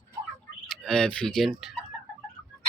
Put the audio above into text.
Pheasant.